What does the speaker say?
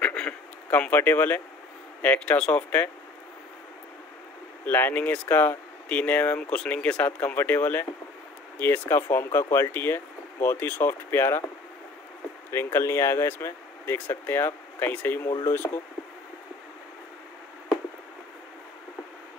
Comfortable है, extra soft है। Lining इसका 3 mm कुशनिंग के साथ कंफर्टेबल है। ये इसका फॉर्म का क्वालिटी है, बहुत ही सॉफ्ट प्यारा, रिंकल नहीं आएगा इसमें, देख सकते हैं आप, कहीं से भी मोड़ लो इसको।